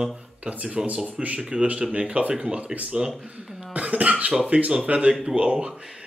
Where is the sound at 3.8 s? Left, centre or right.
Right.